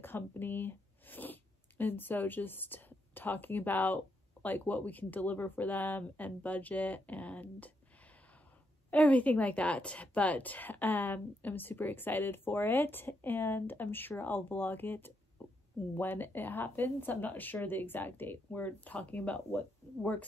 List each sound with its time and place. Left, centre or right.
0.0 s a woman's voice: left